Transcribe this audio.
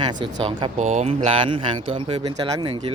502 ครับผมร้านห่างตัวอำเภอเบญจลักษ์1กิโล